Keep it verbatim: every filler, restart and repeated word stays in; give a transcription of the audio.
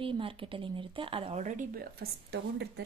ಮಾರ್ಕೆಟಲ್ಲಿ ಏನಿರುತ್ತೆ, ಅದು ಆಲ್ರೆಡಿ ಫಸ್ಟ್ ತೊಗೊಂಡಿರ್ತಾರೆ.